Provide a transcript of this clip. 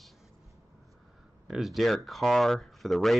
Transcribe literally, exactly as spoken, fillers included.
There's Derek Carr for the Raiders.